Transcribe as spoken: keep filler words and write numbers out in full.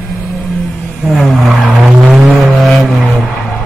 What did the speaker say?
(no speech)